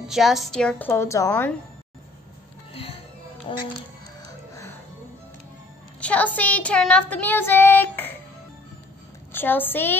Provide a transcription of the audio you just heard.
Just your clothes on. Chelsea, turn off the music. Chelsea?